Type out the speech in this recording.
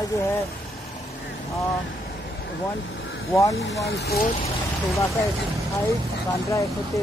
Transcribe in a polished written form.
जो है 114, Silvassa 128, Bandra 123।